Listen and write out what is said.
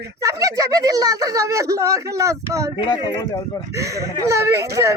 ನಮಗೆ ಜಮೀನಿಲ್ಲ ಅಂದ್ರೆ ನಾವೆಲ್ಲ ಹೋಗಲ್ಲ ಸ್ವಾಮಿ. ನಮಗೆ.